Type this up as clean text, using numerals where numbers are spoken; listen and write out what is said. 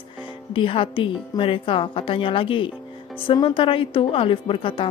di hati mereka, katanya lagi. Sementara itu, Aliff berkata